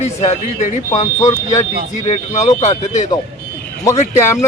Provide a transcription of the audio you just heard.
سیلری دینی 500 روپیہ ڈی سی ریٹ نالوں گھٹ دے دیو، مگر ٹائم نال۔